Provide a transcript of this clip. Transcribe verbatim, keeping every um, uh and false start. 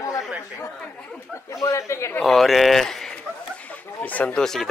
और संतोष।